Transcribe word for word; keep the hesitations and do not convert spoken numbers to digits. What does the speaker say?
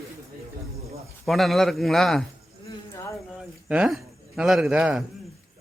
போண்டா நல்லா இருக்குங்களா? ஆ, நல்லா இருக்குதா?